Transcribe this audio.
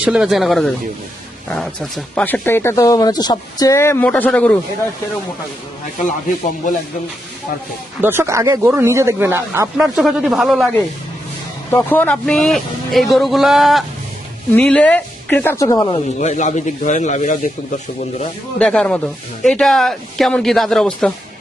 হলে বেচা কেনা করা যাবে। আচ্ছা আচ্ছা, পাশেরটা এটা তো মনে হচ্ছে সবচেয়ে মোটা সোটা গরু। এটা সেরকম মোটা গরু, একটা লাভি কম্বল একদম পারফেক্ট। দর্শক আগে গরু নিজে দেখবে না, আপনার চোখে যদি ভালো লাগে তখন আপনি এই গরুগুলা নিলে ক্রেতার চোখে ভালো লাগবে। ভাই লাভি দিক ধরেন, লাভিরাও দেখুক দর্শক বন্ধুরা, দেখার মতো। এটা কেমন কি দাঁতের অবস্থা?